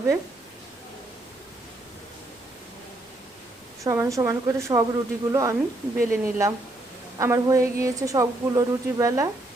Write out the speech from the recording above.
সমান সমান করে সব রুটিগুলো আমি বেলে নিলাম। আমার হয়ে গিয়েছে সবগুলো রুটি বেলা।